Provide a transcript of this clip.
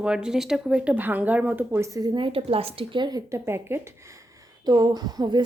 জিনিসটা খুব একটা ভাঙ্গার মতো পরিস্থিতি নয়, এটা প্লাস্টিকের একটা প্যাকেট। তো।